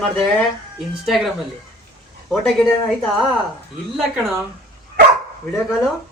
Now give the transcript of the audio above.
ಮಾಡ್ದೆ? ಇನ್ಸ್ಟಾಗ್ರಾಮ್ ಅಲ್ಲಿ. ಫೋಟೋ ಗಿಡ ಆಯ್ತಾ? ಇಲ್ಲ ಕಣೋ. ವಿಡಿಯೋ ಕಾಲು?